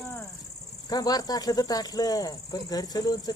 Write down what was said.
का बार ताटलं तर ताटलं, पण घरचं लोणचं.